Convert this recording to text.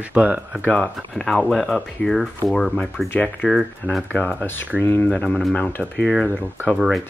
But I've got an outlet up here for my projector, and I've got a screen that I'm gonna mount up here that'll cover right